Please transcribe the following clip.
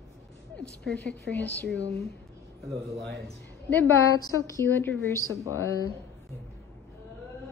It's perfect for his room. I love the lions. Diba? It's so cute, reversible.